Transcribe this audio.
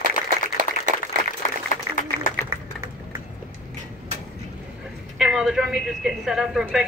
And while the drum majors get set up real quick,